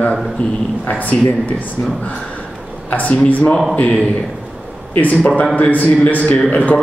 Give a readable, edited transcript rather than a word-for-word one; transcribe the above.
Y accidentes, ¿no? Asimismo, es importante decirles que el